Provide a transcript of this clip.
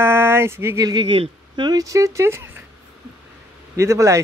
Eyes. Gigil, gigil. Uy, shit, shit. Beautiful eyes.